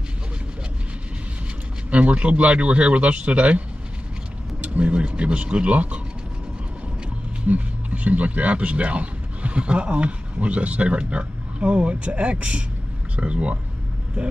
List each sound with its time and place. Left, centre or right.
1.9 s a man's voice: right
4.6 s a man's voice: right
7.4 s a man's voice: right